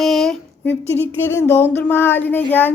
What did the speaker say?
Hüptiriklerin dondurma haline gel.